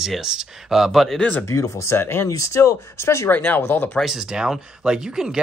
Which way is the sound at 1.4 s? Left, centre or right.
Left.